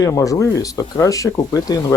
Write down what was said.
Є можливість, то краще купити інвертор.